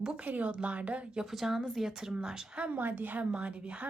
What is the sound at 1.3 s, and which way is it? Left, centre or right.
Speech, centre.